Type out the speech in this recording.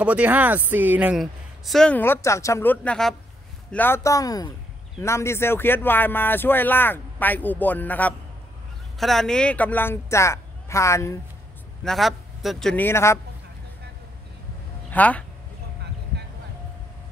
ขบวนที่ 541 ซึ่งรถจากชำรุดนะครับ แล้วต้องนำดีเซล KSY มาช่วยลากไปอุบลนะครับ ขณะนี้กำลังจะผ่านนะครับจุดนี้นะครับ ฮะ